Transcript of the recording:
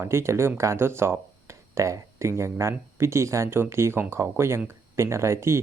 อนที่จะเริ่มการทดสอบ แต่ถึงอย่างนั้นวิธีการโจมตีของเขาก็ยังเป็นอะไรที่